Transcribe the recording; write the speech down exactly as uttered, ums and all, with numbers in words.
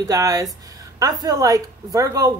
You guys, I feel like Virgo.